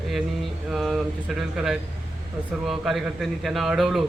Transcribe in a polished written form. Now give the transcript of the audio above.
यांनी आमचे सडवेलकर आहेत, सर्व कार्यकर्त्यांनी त्यांना अडवलं होतं.